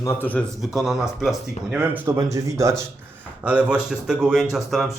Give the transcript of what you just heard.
Na to, że jest wykonana z plastiku. Nie wiem, czy to będzie widać, ale właśnie z tego ujęcia staram się.